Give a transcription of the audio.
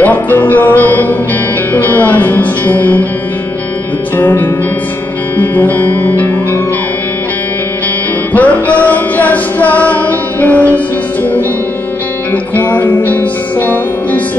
Walk the road, the rising storm, the tournament's begun. The purple jester plays his tune, the choir softly sings.